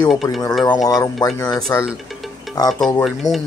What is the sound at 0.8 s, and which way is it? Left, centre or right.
Speech, centre.